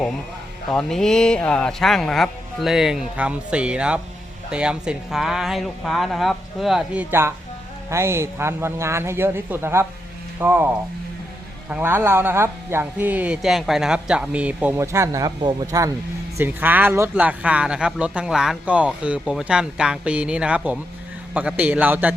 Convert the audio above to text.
ผมตอนนี้ช่างนะครับเร่งทำสีนะครับ เตรียมสินค้าให้ลูกค้านะครับ เพื่อที่จะ ให้ทันวันงานให้เยอะที่สุดนะครับ ก็ ทางร้านเรานะครับ อย่างที่แจ้งไปนะครับ จะมีโปรโมชั่นนะครับ โปรโมชั่นสินค้าลดราคานะครับลดทั้งร้านก็คือโปรโมชั่นกลางปีนี้นะครับ ผมปกติเราจะ